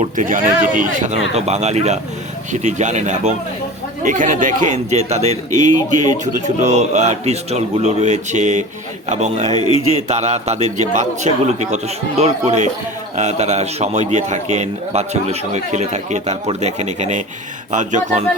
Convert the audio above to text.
করতে জানে, যেটি সাধারণত বাঙালিরা সেটি জানে না। এবং এখানে দেখেন যে তাদের এই যে ছোট ছোট টি স্টলগুলো রয়েছে এবং এই যে তারা তাদের যে বাচ্চাগুলোকে কত সুন্দর করে তারা সময় দিয়ে থাকেন, বাচ্চাগুলোর সঙ্গে খেলে থাকে। তারপর দেখেন এখানে যখন